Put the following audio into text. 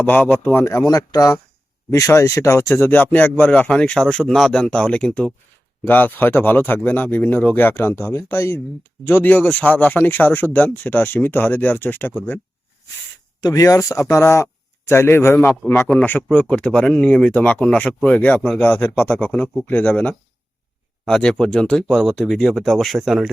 আবহাওয়া বর্তমান এমন একটা বিষয়, সেটা হচ্ছে যদি আপনি একবার রাসায়নিক সার ওষুধ না দেন তাহলে কিন্তু গাছ হয়তো ভালো থাকবে না, বিভিন্ন রোগে আক্রান্ত হবে। তাই যদিও রাসায়নিক সার ওষুধ দেন সেটা সীমিত হারে দেওয়ার চেষ্টা করবেন। তো ভিউয়ার্স, আপনারা চাইলে এইভাবে মাকড়নাশক প্রয়োগ করতে পারেন। নিয়মিত মাকড়নাশক প্রয়োগে আপনার গাছের পাতা কখনো কুকড়ে যাবে না। আজ এ পর্যন্তই। পরবর্তী ভিডিও পেতে অবশ্যই চ্যানেলটি